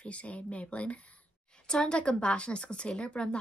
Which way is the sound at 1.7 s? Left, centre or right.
Left.